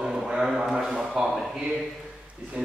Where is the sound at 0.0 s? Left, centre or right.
Centre.